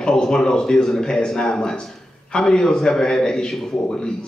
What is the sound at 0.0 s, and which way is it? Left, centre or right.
Speech, centre.